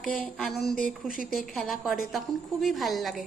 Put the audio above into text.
আনন্দে খুশিতে খেলা করে, তখন খুবই ভাল লাগে।